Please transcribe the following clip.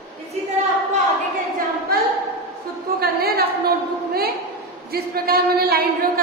इसी तरह आपको आगे के एग्जाम्पल खुद को करने हैं रफ नोटबुक में, जिस प्रकार मैंने लाइन ड्रॉ।